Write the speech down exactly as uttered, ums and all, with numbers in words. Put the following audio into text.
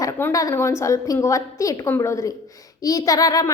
ಹರ್ಕೊಂಡು ಅದನ್ನ ಒಂದು ಸ್ವಲ್ಪ ಹಿಂಗೆ ಒತ್ತಿ ಇಟ್ಕೊಂಡ್ಬಿಡೋದ್ರಿ. ಈ ಥರ.